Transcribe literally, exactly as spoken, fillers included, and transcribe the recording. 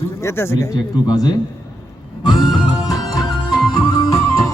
ইয়াতে আছে। টেকটু বাজে।